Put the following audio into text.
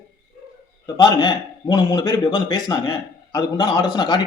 இப்போ பாருங்க, மூணு மூணு பேர் இப்படி உட்காந்து பேசினாங்க. அதுக்கு உண்டான ஆர்டர்ஸ் நான் காட்டி.